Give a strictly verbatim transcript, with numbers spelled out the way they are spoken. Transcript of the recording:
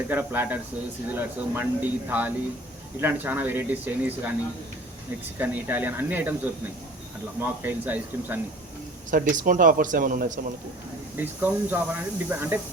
దగ్గర platters, sizzlers, మండి, థాలీ ఇట్లాంటి చాలా వెరైటీస్, చైనీస్ కానీ, మెక్సికన్, ఇటాలియన్ అన్ని ఐటమ్స్ దొరుకుతున్నాయి. అట్లా mocktails, ice creams అన్ని. Sir, discount offers ఏమైనా ఉన్నాయి సార్ మనకి? డిస్కౌంట్స్ ఆఫర్ అంటే డిపెండ్ అంటే.